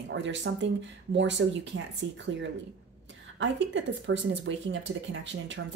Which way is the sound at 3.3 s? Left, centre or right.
Right.